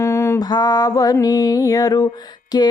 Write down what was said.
ಭಾವನೀಯರು.